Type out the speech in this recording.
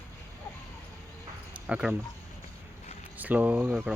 అక్కడ స్లోగా అక్కడ.